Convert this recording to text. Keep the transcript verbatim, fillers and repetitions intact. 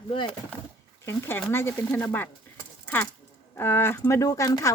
ด้วย แข็งๆ น่าจะเป็นธนบัตรค่ะเอ่อมาดูกันค่ะ